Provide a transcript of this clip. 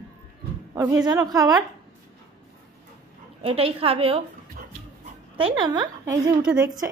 ওর ভেজানো খাবার, এটাই খাবে ও, তাই না মা? এই যে উঠে দেখছে।